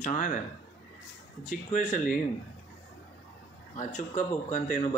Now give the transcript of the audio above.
ಚೆನ್ನಾಗಿದೆ. ಚಿಕ್ಕ ವಯಸ್ಸಲ್ಲಿ ಆ ಚುಪ್ಕ ಪುಪ್ಕ ಅಂತ ಏನೋ.